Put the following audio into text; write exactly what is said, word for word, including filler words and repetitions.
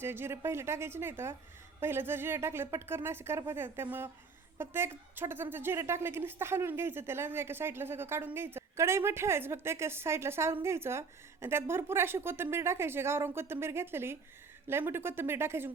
जिरे पहिले टाकायचे नाही तर पहिलं जर जिरे टाकले पटकन असे करपत, त्यामुळं फक्त एक छोटा चमचा जिरे टाकले की नुसतं हलवून घ्यायचं त्याला, एका साईडला सगळं काढून घ्यायचं. कढईमध्ये ठेवायचं, फक्त एका साईडला सारून घ्यायचं आणि त्यात भरपूर अशी कोथिंबीर टाकायची. गावरान कोथिंबीर घेतलेली, लय मोठी कोथिंबीर टाकायची.